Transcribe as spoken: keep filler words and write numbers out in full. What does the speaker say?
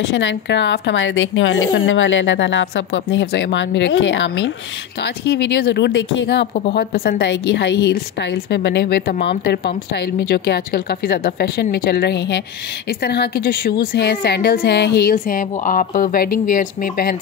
Fashion and craft हमारे देखने वाले, सुनने वाले, अल्लाह ताला आप सबको अपने हिफ्ज़ ईमान में रखे, आमीन। तो आज की वीडियो ज़रूर देखिएगा, आपको बहुत पसंद आएगी। High heel styles में बने हुए तमाम तर पंप स्टाइल में, जो कि आजकल काफ़ी ज़्यादा फैशन में चल रहे हैं। इस तरह के जो शूज़ हैं, सैंडल्स हैं, हील्स हैं, वो आप वेडिंग वेयर्स में पहन।